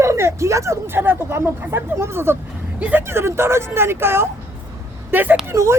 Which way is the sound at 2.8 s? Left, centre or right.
Right.